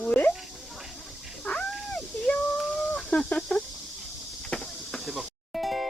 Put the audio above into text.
뭐해? 아, 귀여워. 대박.